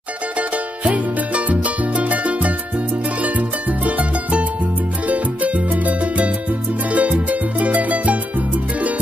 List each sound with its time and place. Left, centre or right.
0.9 s music: right